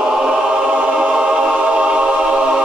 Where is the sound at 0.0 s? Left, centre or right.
Centre.